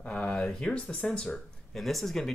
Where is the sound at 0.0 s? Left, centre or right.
Centre.